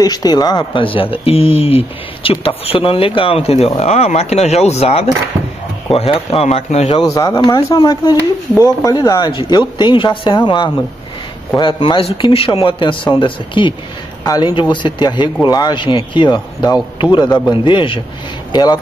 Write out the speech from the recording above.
Testei lá, rapaziada, e tipo, tá funcionando legal, entendeu? É uma máquina já usada, correto? É uma máquina já usada, mas é uma máquina de boa qualidade. Eu tenho já Serra Mármore, correto? Mas o que me chamou a atenção dessa aqui, além de você ter a regulagem aqui, ó, da altura da bandeja, ela